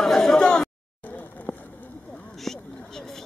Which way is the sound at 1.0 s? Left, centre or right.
Left.